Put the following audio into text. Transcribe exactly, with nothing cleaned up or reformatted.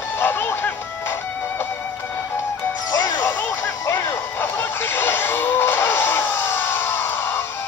波動拳。波動拳。竜巻。